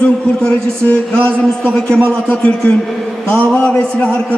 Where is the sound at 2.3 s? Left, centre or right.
Centre.